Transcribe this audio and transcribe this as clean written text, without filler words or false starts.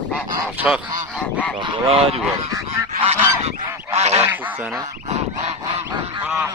Alçak. Kapılar yuvarı. Salak tut seni.